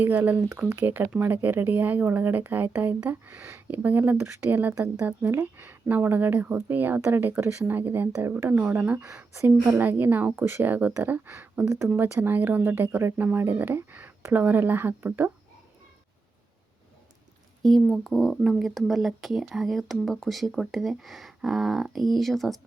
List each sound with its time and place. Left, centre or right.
0.0 s a woman's voice: right
5.4 s a woman's voice: right
9.6 s a woman's voice: right
17.6 s speech: centre